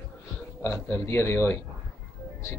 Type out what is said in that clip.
Hasta el día de hoy.